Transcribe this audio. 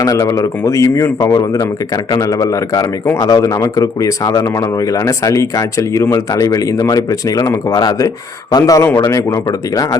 லெவலில் இருக்கும்போது immune power வந்து நமக்கு கரெக்டான லெவலில் இருக்க ஆரம்பிக்கும். அதாவது நமக்கு இருக்கக்கூடிய சாதாரணமான நோய்களான சளி, காய்ச்சல், இருமல், தலைவலி இந்த மாதிரி பிரச்சனைகள் நமக்கு வராது. வந்தாலும் உடனே குணப்படுத்திக்கலாம்.